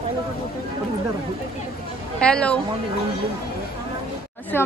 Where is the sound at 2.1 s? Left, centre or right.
Centre.